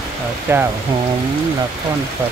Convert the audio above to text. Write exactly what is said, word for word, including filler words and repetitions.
พระเจ้าโหมละครป